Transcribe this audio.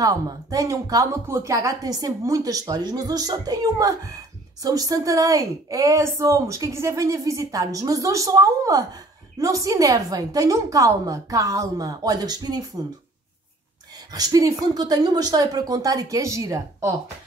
Calma, tenham calma que o Aqui Há Gato tem sempre muitas histórias, mas hoje só tem uma. Somos de Santarém, é, somos. Quem quiser venha visitar-nos, mas hoje só há uma. Não se enervem, tenham calma, calma. Olha, respirem fundo. Respirem fundo que eu tenho uma história para contar e que é gira. Ó.